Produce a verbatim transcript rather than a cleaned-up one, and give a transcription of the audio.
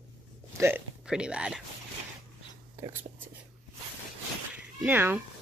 They're pretty bad. They're expensive. Now,